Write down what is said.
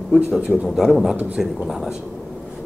うちの仕事も誰も納得せんに、こんな話。